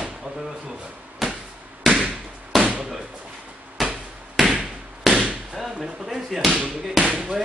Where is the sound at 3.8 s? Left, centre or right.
Centre.